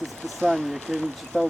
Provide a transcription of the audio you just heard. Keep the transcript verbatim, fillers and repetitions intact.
Із Писання, яке він читав.